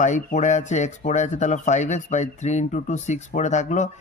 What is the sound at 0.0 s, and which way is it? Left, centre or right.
Speech, left.